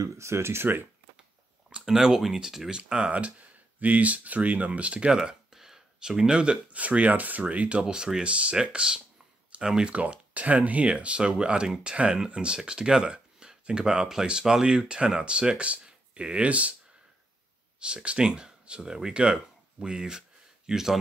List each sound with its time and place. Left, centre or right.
0.2 s speech: right
1.9 s speech: centre
2.9 s speech: right
5.1 s speech: centre; by 7.8 s right
7.8 s speech: centre
9.9 s speech: right
17.7 s speech: centre